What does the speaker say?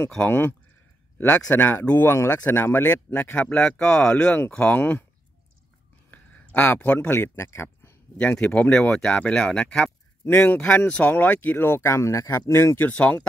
ของลักษณะรวงลักษณะเมล็ดนะครับ แล้วก็เรื่องของผลผลิตนะครับ อย่างที่ผมได้เว้าจาไปแล้วนะครับ 1,200 กิโลกรัมนะครับ 1.2